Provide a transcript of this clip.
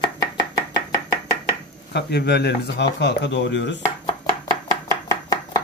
Kapya biberlerimizi halka halka doğruyoruz.